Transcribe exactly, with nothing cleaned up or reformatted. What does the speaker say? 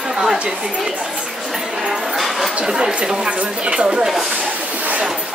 不会决定，绝对节目只会走热了。